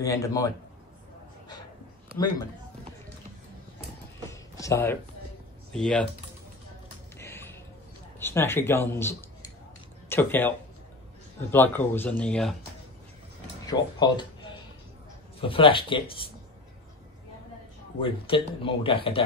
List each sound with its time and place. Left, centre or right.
0.0 s speech: centre
4.3 s a sound: centre
5.7 s speech: centre
7.2 s a sound: centre
8.2 s speech: centre
11.5 s speech: centre
13.7 s speech: centre
15.4 s speech: centre
18.0 s speech: centre